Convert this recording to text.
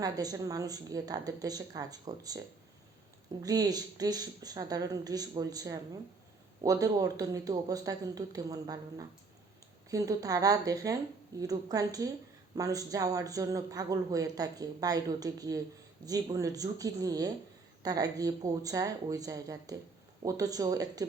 দেশের মানুষ গিয়ে তাদের দেশে কাজ করছে। গ্রিস, সাধারণ গ্রিস বলছি আমি, ওদের অর্থনীতি অবস্থা কিন্তু তেমন ভালো না, কিন্তু তারা দেখেন ইউরোপ কান্ট্রি মানুষ যাওয়ার জন্য পাগল হয়ে থাকে, বাইরে গিয়ে জীবনের ঝুঁকি নিয়ে তারা গিয়ে পৌঁছায় ওই জায়গাতে। অথচ একটি।